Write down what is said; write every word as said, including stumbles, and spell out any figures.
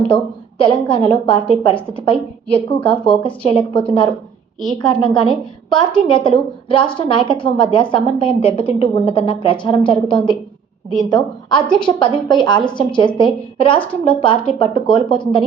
తో తెలంగాణలో పార్టీ పరిస్థితిపై ఎక్కువగా ఫోకస్ చేయలేకపోతున్నారు. ఈ కారణంగానే పార్టీ నేతలు రాష్ట్ర నాయకత్వం మధ్య సమన్వయం దెబ్బతింటూ ఉన్నదన్న ప్రచారం జరుగుతోంది. దీంతో అధ్యక్ష పదవిపై ఆలస్యం చేస్తే రాష్ట్రంలో పార్టీ పట్టు కోల్పోతుందని.